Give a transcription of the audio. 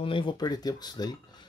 Nem vou perder tempo com isso daí.